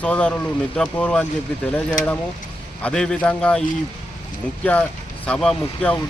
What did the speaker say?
సోదరులు నిద్రపోరు అని చెప్పి తెలియజేయడము. అదేవిధంగా ఈ ముఖ్య సభ ముఖ్య.